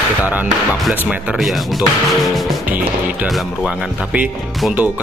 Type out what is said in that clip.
Sekitaran 15 meter ya untuk di dalam ruangan. Tapi untuk